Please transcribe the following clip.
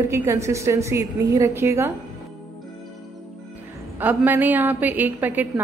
की कंसिस्टेंसी इतनी ही रखिएगा। अब मैंने यहाँ पे एक पैकेट।